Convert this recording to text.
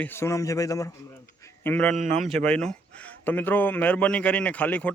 શું નામ છે ભાઈ તમારું? ઇમરાન નામ છે ભાઈનું. તો મિત્રો, મહેરબાની કરીને ખાલી ખોટા.